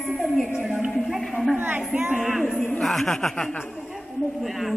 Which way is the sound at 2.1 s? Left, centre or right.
Centre.